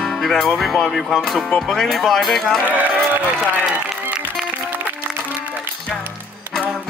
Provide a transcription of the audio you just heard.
แสดงว่าพี่บอยมีความสุขปรบมือให้พี่บอยด้วยครับ ใจ